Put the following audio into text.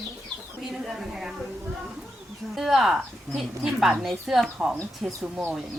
เสื้อที่ปักในเสื้อของเชซูโมอย่าง